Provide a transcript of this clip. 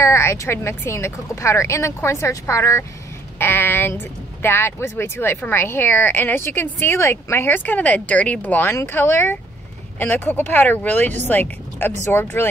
I tried mixing the cocoa powder and the cornstarch powder, and that was way too light for my hair. And as you can see, like, my hair's kind of that dirty blonde color, and the cocoa powder really just like absorbed really